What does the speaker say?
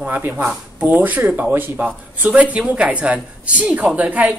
压变化，不是保卫细胞，除非题目改成气孔的开。